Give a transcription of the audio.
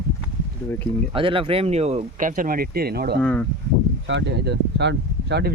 ಇಡ್ಬೇಕು ಹಿಂಗೆ. ಅದೆಲ್ಲ ಫ್ರೇಮ್ ನೀವು ಕ್ಯಾಪ್ಚರ್ ಮಾಡಿ ಇಟ್ಟಿರಿ, ನೋಡುವ. ಶಾರ್ಟ್, ಇದು ಶಾರ್ಟ್ ಶಾರ್ಟ್.